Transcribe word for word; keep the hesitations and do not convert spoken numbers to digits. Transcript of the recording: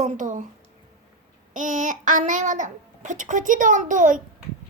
Dondu. Ee, anlayamadım. Pati koti dondu.